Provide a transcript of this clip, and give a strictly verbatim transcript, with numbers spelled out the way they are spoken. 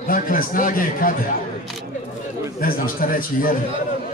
Dakle, snage kad ne znam šta reći, jer.